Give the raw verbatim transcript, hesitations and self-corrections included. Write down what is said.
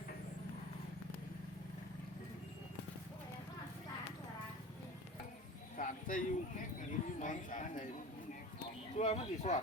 สารใส่อยู่อยู่หนองสารใส่ ตัวมันสิสอด.